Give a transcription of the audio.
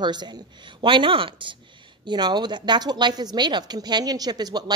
Person. Why not? You know, that's what life is made of. Companionship is what life